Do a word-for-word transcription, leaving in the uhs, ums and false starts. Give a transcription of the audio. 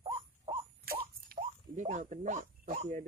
Dia kalau kena pasti ada.